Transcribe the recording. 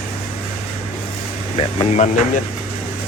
แบบมันๆ นิดๆ